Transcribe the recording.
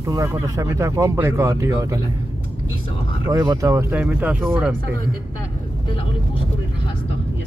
Tuleeko tässä mitään komplikaatioita? Niin toivottavasti ei mitään suurempia. Sanoit, että teillä oli puskurirahasto ja